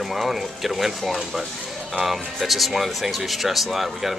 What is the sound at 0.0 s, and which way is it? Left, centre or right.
Speech, centre.